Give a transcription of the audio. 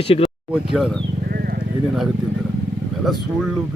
ಹೋಗಿ ಕೇಳೋಣ ಏನೇನಾಗುತ್ತೆ ಅಂತ. ಇವೆಲ್ಲ ಸುಳ್ಳು.